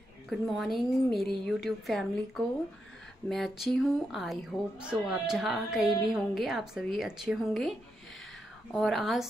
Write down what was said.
Good morning मेरी YouTube family को। मैं अच्छी हूँ, I hope so आप जहाँ कहीं भी होंगे आप सभी अच्छे होंगे। और आज